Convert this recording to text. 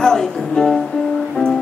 Hallelujah.